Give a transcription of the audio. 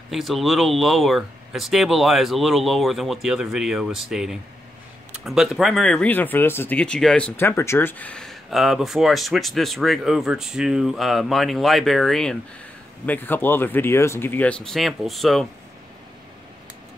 I think it's a little lower. It stabilized a little lower than what the other video was stating. But the primary reason for this is to get you guys some temperatures before I switch this rig over to mining library and make a couple other videos and give you guys some samples. So